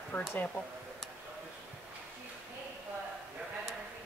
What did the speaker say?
For example.